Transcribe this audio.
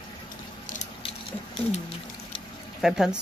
5 pounds.